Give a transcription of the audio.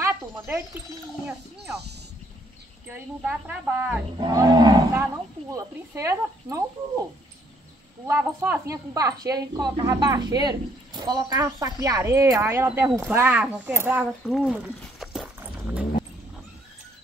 Ah, turma, desde pequenininha assim, ó. Que aí não dá trabalho. Na hora de andar não pula. Princesa não pulou. Pulava sozinha com baixeira, a gente colocava baixeira, colocava saco de areia, aí ela derrubava, quebrava tudo.